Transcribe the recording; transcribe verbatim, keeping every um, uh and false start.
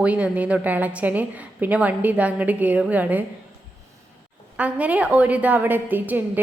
പോയി നിന്നീന്നു കേട്ടോ ഇളച്ചന്. പിന്നെ വണ്ടി ഇതാ അങ്ങോട്ട് കയറുകയാണ്. അങ്ങനെ ഒരിത് അവിടെ എത്തിയിട്ടുണ്ട്.